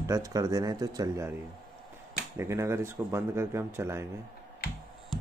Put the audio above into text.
Touch कर दे रहे हैं तो चल जा रही है। लेकिन अगर इसको बंद करके हम चलाएंगे।